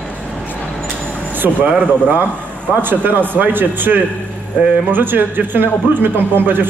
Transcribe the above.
Super, dobra. Patrzę teraz, słuchajcie, czy możecie, dziewczyny, obróćmy tą pompę, dziewczyny.